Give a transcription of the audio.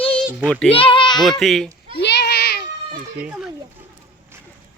બોટી બોથી. ये है।